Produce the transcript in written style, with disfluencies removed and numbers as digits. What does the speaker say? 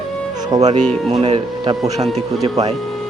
সবারই মনের একটা প্রশান্তি খুঁজে পায়।